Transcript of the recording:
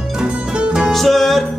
Certo.